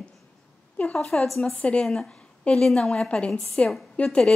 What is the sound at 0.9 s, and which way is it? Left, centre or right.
A woman's voice, centre.